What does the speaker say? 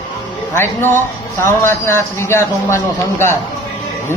આજનો શ્રાવણ માસના ત્રીજા સોમવારનો શણગાર.